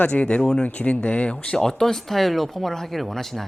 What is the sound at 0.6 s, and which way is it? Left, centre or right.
Speech, left.